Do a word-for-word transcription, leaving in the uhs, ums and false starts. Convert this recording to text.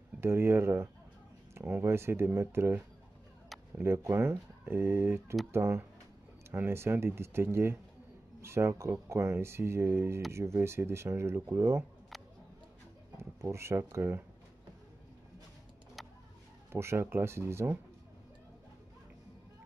Derrière, on va essayer de mettre les coins et tout en, en essayant de distinguer chaque coin. Ici, je, je vais essayer de changer le couleur pour chaque, pour chaque classe, disons.